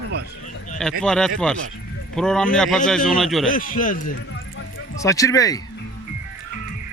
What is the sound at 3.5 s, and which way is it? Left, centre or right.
Speech, left.